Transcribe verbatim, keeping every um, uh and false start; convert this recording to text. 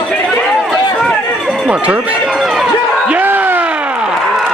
Come on, Terps. Yeah!